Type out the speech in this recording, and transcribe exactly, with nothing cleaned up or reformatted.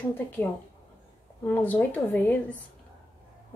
Junto aqui, ó, umas oito vezes.